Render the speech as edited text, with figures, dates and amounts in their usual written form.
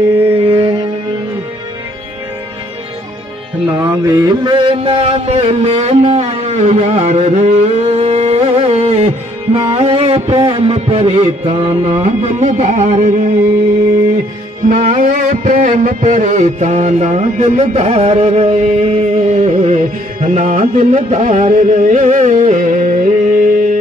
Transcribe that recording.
ना वेले ना मेले ना ओ यार रे, ना ओ प्रेम परेता ना दिलदार रे, ना ओ प्रेम परेता ना दिलदार रे, ना दिलदार रे।